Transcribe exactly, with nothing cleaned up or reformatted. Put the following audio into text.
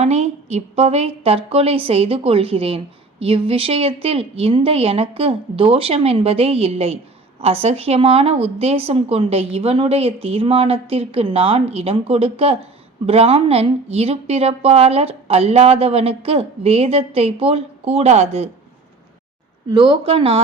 நானே இப்பவே தற்கொலை செய்து கொள்கிறேன். இவ்விஷயத்தில் இந்த எனக்கு தோஷமென்பதே இல்லை. அசஹ்யமான உத்தேசம் கொண்ட இவனுடைய தீர்மானத்திற்கு நான் இடம் கொடுக்க, பிராமணன் இருபிறப்பாளர் அல்லாதவனுக்கு வேதத்தைப் போல் கூடாது. லோகநாதனுடைய.